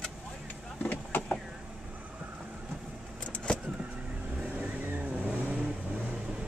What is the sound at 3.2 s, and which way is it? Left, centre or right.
Vehicle, centre.